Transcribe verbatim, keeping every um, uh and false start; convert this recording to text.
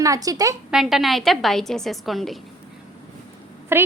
నచ్చితే వెంటనే అయితే బై చేసేసుకోండి. ఫ్రీ.